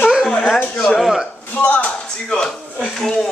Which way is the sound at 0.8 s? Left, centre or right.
Centre.